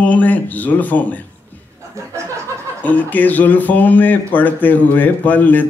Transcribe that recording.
में, जुल्फों में, उनके जुल्फों में पड़ते हुए पल।